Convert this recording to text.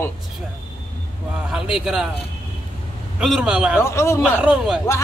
Si fiican. Waa waxaa la dhihi karaa cudur maa waxaa. Cudur ma. Wax roon waay.